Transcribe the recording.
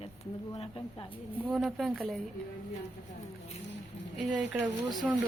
గూన పెంకలవి. ఇక ఇక్కడ కూర్చుండు.